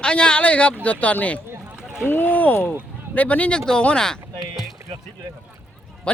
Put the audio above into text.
อัญญะเลยครับตอนนี้ โอ้ได้ปลานิ่นจักตัวหัวหน้า ในเกือบ10อยู่เลยครับ